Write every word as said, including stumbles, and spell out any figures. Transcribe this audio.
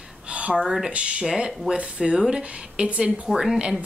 Hard shit with food, it's important and